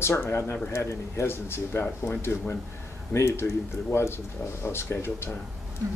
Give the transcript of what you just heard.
Certainly, I've never had any hesitancy about going to him when I needed to, even if it was a scheduled time.